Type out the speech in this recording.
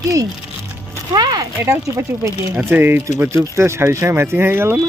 কি? হ্যাঁ, এটাও চুপে চুপে যে। আচ্ছা, এই চুপা চুপসটা শাড়ির সঙ্গে ম্যাচিং হয়ে গেল না?